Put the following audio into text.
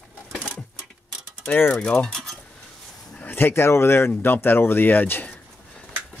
There we go. Take that over there and dump that over the edge.